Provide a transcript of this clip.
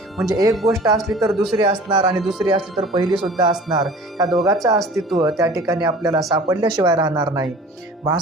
म्हणजे एक गोष्ट असली तर दुसरी असणार आणि दुसरी असली तर पहिलीसुद्धा असणार. ह्या दोघांचं अस्तित्व त्या ठिकाणी आपल्याला सापडल्याशिवाय राहणार नाही.